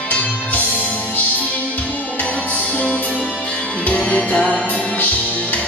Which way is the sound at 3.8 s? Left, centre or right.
Left.